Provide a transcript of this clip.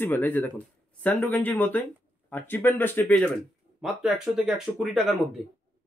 এই যে দেখুন স্যান্ডো গেঞ্জির মতোই, আর চিপ অ্যান্ড বেস্টে পেয়ে যাবেন মাত্র 100 থেকে 120 টাকার মধ্যে।